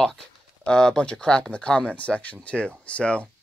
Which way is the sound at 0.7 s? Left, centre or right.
Centre.